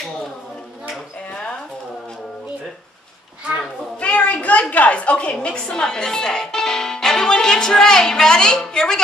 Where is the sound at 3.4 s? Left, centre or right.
Centre.